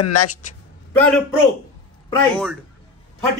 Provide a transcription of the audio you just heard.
Next 12 Pro price gold.